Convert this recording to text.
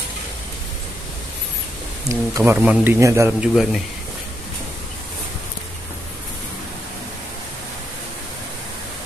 Kamar mandinya dalam juga nih.